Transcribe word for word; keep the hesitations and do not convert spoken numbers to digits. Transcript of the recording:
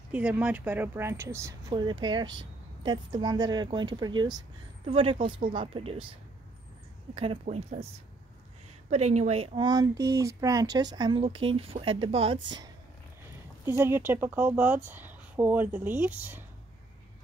These are much better branches for the pears. That's the one that are going to produce. The verticals will not produce. They're kind of pointless. But anyway, on these branches, I'm looking for at the buds. These are your typical buds for the leaves.